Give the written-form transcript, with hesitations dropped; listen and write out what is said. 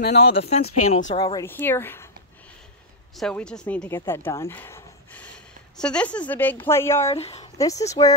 And then all the fence panels are already here. So we just need to get that done. So this is the big play yard. This is where